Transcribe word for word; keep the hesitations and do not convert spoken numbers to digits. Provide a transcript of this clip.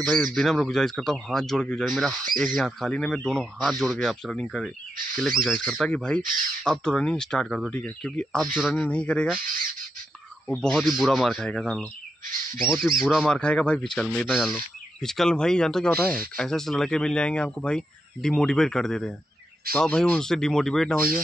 भाई विनम्र गुजारिश करता हूँ, हाथ जोड़ के गुजारिश, मेरा एक ही हाथ खाली नहीं, मैं दोनों हाथ जोड़ के आपसे रनिंग करे के लिए गुजारिश करता कि भाई अब तो रनिंग स्टार्ट कर दो, ठीक है। क्योंकि अब जो रनिंग नहीं करेगा वो बहुत ही बुरा मार खाएगा, जान लो, बहुत ही बुरा मार खाएगा भाई फिजिकल में, इतना जान लो। फिजिकल में भाई जानते हो क्या होता है, ऐसे ऐसे लड़के मिल जाएंगे आपको भाई, डिमोटिवेट कर देते हैं। तो आप भाई उनसे डिमोटिवेट ना होइए।